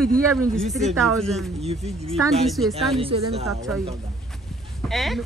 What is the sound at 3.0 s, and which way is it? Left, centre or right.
Speech, centre.